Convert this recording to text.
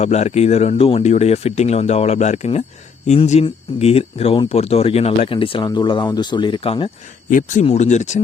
அவைலபிளாக இருக்குது. இது ரெண்டும் வண்டியுடைய ஃபிட்டிங்கில் வந்து அவைலபிளாக இருக்குங்க. இன்ஜின், கீர், கிரவுண்ட் பொறுத்த வரைக்கும் நல்ல கண்டிஷனில் வந்து உள்ளதாக வந்து சொல்லியிருக்காங்க. எப்சி முடிஞ்சிருச்சுங்க.